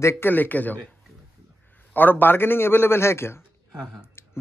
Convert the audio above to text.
देख के लेके जाओ। और बार्गेनिंग अवेलेबल है क्या? हाँ।